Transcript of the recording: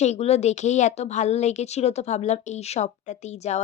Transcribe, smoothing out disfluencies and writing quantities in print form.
সেইগুলো দেখেই এত ভালো লেগেছিলো, তো ভাবলাম এই শপটাতেই যাওয়া।